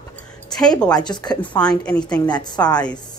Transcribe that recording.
Table. I just couldn't find anything that size.